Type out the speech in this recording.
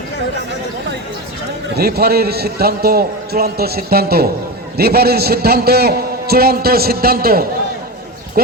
রেফারির সিদ্ধান্ত চূড়ান্ত সিদ্ধান্ত, রেফারির সিদ্ধান্ত চূড়ান্ত সিদ্ধান্ত।